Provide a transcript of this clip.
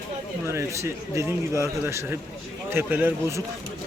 Bunlar hepsi dediğim gibi arkadaşlar, hep tepeler bozuk.